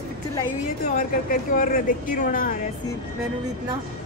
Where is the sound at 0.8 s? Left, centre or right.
Left.